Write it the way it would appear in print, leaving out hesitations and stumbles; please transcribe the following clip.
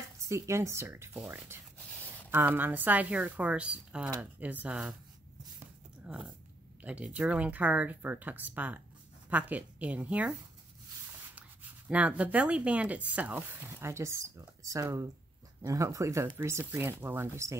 That's the insert for it. On the side here, of course, is I did journaling card for Tuckspot pocket in here. Now, the belly band itself, I just, so, and hopefully the recipient will understand.